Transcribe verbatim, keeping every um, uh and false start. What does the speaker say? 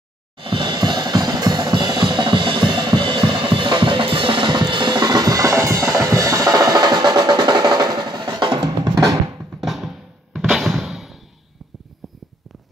(no speech)